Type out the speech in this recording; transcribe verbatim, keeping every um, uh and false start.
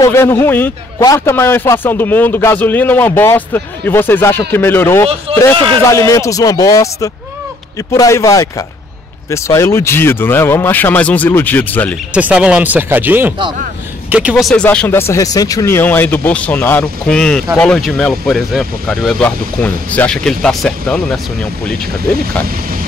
Governo ruim, quarta maior inflação do mundo, gasolina uma bosta, e vocês acham que melhorou, preço dos alimentos uma bosta, e por aí vai, cara. Pessoal é iludido, né? Vamos achar mais uns iludidos ali. Vocês estavam lá no cercadinho? Tá. O que que vocês acham dessa recente união aí do Bolsonaro com Collor de Mello, por exemplo, cara, e o Eduardo Cunha? Você acha que ele tá acertando nessa união política dele, cara?